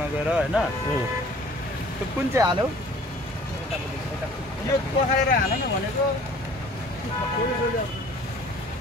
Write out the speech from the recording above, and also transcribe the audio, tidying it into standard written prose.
गएर होइन, त्यो कुन चाहिँ हाल्यौ? यो पखालेर हाल न भनेको।